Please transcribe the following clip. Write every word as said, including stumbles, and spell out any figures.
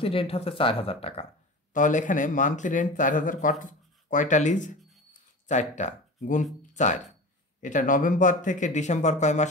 Rent হচ্ছে চার হাজার টাকা। তাহলে এখানে মান্থলি রেন্ট চার হাজার, কয়টা লিজ? চারটা, গুণ চার। এটা নভেম্বর থেকে ডিসেম্বর কয় মাস?